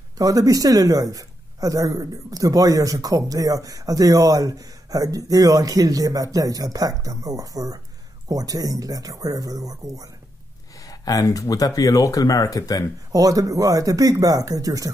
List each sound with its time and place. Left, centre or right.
0.2 s a woman's voice: right
10.8 s a sound: left
11.2 s speech: left
13.1 s a woman's voice: right